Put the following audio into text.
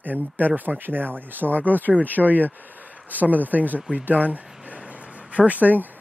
and better functionality. So I'll go through and show you some of the things that we've done. First thing